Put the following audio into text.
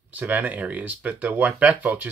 savanna areas, but the white-backed vultures